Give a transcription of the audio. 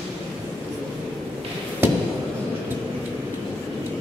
(no speech)